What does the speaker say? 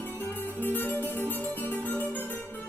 (no speech)